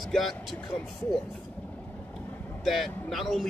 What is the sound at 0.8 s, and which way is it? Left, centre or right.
Speech, centre.